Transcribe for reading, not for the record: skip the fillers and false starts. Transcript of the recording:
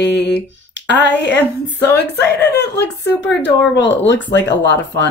I am so excited. It looks super adorable. It looks like a lot of fun.